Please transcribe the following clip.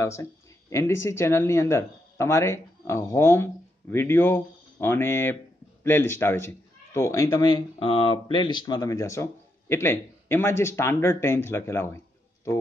આવશે. એનડીસી ચેનલની અંદર તમારે હોમ, વિડીયો અને પ્લેલિસ્ટ આવે છે. તો અહીં તમે પ્લેલિસ્ટમાં તમે જશો એટલે એમાં જે સ્ટાન્ડર્ડ 10th લખેલા હોય તો.